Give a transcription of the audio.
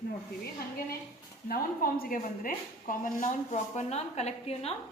ನೋಡ್ತೀವಿ. ಹಾಗೆಯೇ ನೌನ್ ಫಾರ್ಮ್ಸಿಗೆ ಬಂದರೆ common noun, proper noun, collective noun.